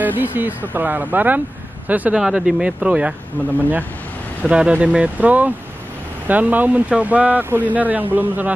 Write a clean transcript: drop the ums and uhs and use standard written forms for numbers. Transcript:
Edisi setelah Lebaran, saya sedang ada di Metro ya teman-teman ya. Sedang ada di Metro dan mau mencoba kuliner yang belum pernah.